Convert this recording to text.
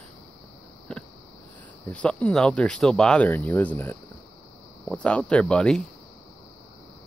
There's something out there still bothering you, isn't it? What's out there, buddy?